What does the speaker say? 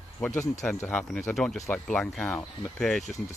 What doesn't tend to happen is I don't just like blank out and the page doesn't